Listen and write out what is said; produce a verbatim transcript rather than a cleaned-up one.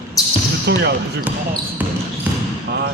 두통이 와가지고. 아.